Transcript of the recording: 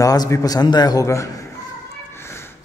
अंदाज़ भी पसंद आया होगा।